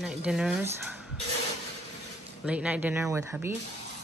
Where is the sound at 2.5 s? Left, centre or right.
Centre.